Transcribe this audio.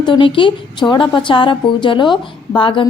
తునికి షోడోపచార పూజలో భాగంగా.